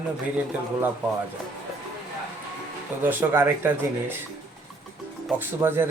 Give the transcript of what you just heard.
ভেরিয়েন্টের গোলাপ পাওয়া যায়। তো দর্শক, আরেকটা জিনিস, কক্সবাজার।